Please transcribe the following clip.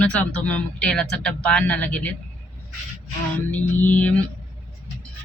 आणतो मग तेलाचा डब्बा आणायला गेलेत आणि.